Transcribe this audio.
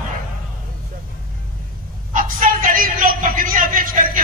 अक्सर गरीब लोग बकरियां बेच करके।